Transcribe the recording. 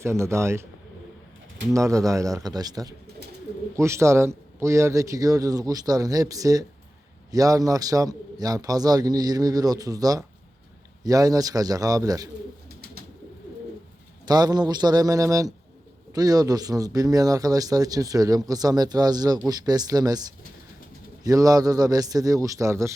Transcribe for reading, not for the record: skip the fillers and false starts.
Sen de dahil. Bunlar da dahil arkadaşlar. Kuşların, bu yerdeki gördüğünüz kuşların hepsi yarın akşam, yani pazar günü 21.30'da yayına çıkacak abiler. Tayfun'un kuşları hemen hemen duyuyordursunuz. Bilmeyen arkadaşlar için söylüyorum. Kısa metrajlı kuş beslemez. Yıllardır da beslediği kuşlardır.